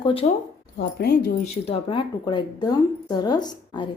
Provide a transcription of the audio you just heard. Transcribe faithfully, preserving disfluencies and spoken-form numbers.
છો. તો આપણે જોઈશું તો આપણા ટુકડા એકદમ સરસ આ રીતે.